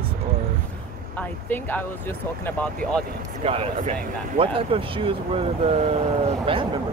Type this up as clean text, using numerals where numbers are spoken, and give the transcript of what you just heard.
Or? I think I was just talking about the audience. Got it. Okay. Saying that, yeah. What type of shoes were the band members?